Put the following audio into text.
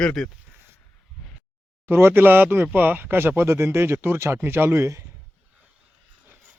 करतात. सुरुवातीला तुम्ही पहा कशा पद्धतीने त्यांची तूर छाटणी चालू आहे.